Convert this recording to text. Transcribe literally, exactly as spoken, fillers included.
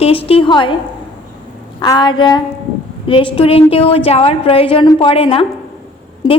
Tasty হয়, আর রেস্টুরেন্টেও যাওয়ার প্রয়োজন পড়ে না।